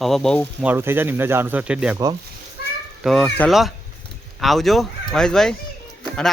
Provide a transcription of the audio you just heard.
હવે બહુ મોડું થઈ જાય ને, એમને જવાનું છે ઠેઠ ડેગોમ. તો ચલો, આવજો મહેશભાઈ. અને.